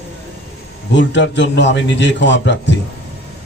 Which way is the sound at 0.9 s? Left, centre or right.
Left.